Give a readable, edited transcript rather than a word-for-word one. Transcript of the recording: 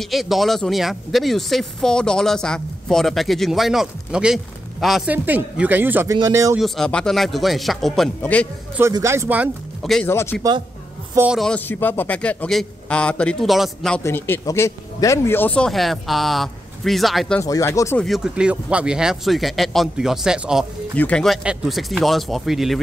$8 only. That means you save $4 for the packaging. Why not? Okay. Same thing. You can use your fingernail, use a butter knife to go and shuck open. Okay. So if you guys want, okay, it's a lot cheaper. $4 cheaper per packet. Okay. $32 now 28. Okay. Then we also have freezer items for you. I go through with you quickly what we have so you can add on to your sets, or you can go and add to $60 for free delivery.